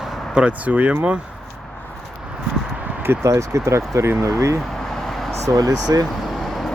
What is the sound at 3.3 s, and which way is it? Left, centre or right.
Speech, right.